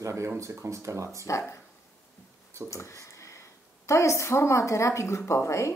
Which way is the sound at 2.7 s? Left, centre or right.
Left.